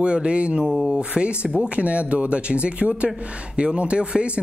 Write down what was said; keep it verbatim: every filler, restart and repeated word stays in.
Eu olhei no Facebook, né, do, da Team Xecuter, eu não tenho Face.